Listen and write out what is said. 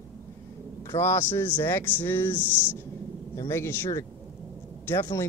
Crosses, X's. They're making sure to definitely